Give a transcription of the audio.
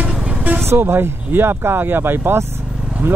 सो भाई ये आपका आ गया बाईपास। हम लोग।